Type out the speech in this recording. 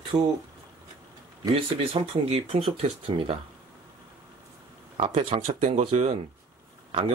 2 USB 선풍기 풍속 테스트입니다. 앞에 장착된 것은 안경